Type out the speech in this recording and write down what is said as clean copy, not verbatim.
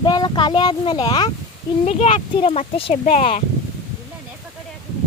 ಎಲ್ಲ ಖಾಲಿ ಆದ್ಮೇಲೆ ಇಲ್ಲಿಗೆ ಹಾಕ್ತೀರಾ ಮತ್ತೆ ಶೆಬ್ಬೆ? ಇಲ್ಲ, ನೇಪ ಕಡೆ.